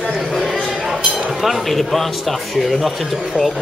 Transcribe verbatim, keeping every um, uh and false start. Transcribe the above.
Apparently the bar staff here are not into prog.